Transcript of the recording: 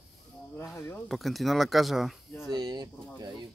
Gracias a Dios. Para continuar la casa. Sí, porque ahí.